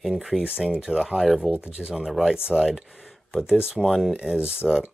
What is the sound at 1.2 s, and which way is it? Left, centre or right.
Speech, centre.